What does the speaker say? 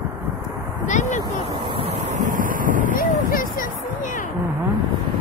Дай мне тоже. Ты уже все снял. Ага.